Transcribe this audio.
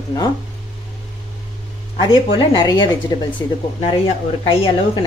அதே போல் நிறைய வெஜிடபிள்ஸ் இதுக்கும் நிறைய ஒரு கை அளவுக்கு.